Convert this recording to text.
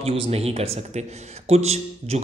Use नहीं कर सकते। कुछ।